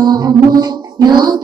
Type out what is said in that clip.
No.